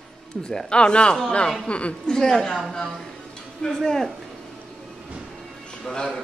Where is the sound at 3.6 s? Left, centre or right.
Centre.